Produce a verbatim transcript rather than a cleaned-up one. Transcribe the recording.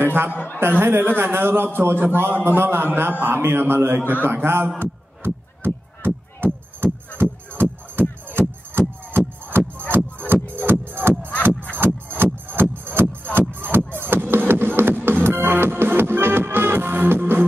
นะครับแต่ให้เลยแล้วกันนะรอบโชว์เฉพาะน้องๆลำนะป๋าเมียมาเลยกันก่อนครับ